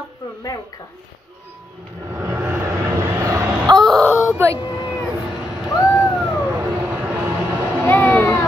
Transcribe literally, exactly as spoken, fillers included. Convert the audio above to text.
For America. Oh my. Woo! Yeah.